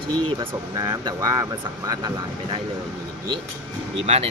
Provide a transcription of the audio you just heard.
ที่ผสมน้ำแต่ว่ามันสามารถละลายไปได้เลยนี่อย่างนี้ดีมากใน